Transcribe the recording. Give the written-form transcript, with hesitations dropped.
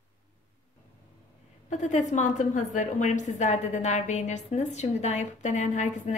Patates mantım hazır. Umarım sizler de dener beğenirsiniz. Şimdiden yapıp deneyen herkesin